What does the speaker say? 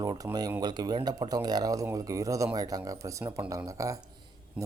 ஒற்றுமை. உங்களுக்கு வேண்டப்பட்டவங்க யாராவது உங்களுக்கு விரோதமாயிட்டாங்க, பிரச்சனை பண்ணுறாங்கனாக்கா இந்த